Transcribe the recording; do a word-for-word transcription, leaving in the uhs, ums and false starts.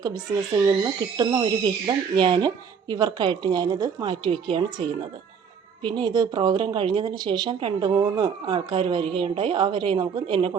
ബിസിനസ്സിൽ നിന്ന് കിട്ടുന്ന ഒരു വിഹിതം ഞാൻ ഇവർക്കായിട്ട് ഞാനിത് മാറ്റി വയ്ക്കുകയാണ് ചെയ്യുന്നത്. പിന്നെ ഇത് പ്രോഗ്രാം കഴിഞ്ഞതിന് ശേഷം രണ്ട് മൂന്ന് ആൾക്കാർ വരികയുണ്ടായി. അവരെ നമുക്ക് എന്നെ.